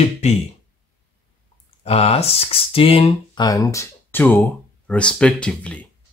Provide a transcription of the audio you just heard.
Are 16 and 2 respectively.